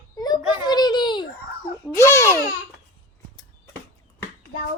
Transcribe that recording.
লুকোচুরি। জি। যাও।